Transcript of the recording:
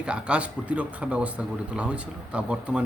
আকাশ প্রতিরক্ষা ব্যবস্থা গড়ে তোলা হয়েছিল, তা বর্তমানে।